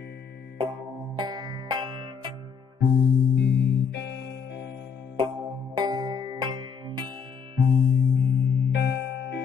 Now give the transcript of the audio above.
(no speech)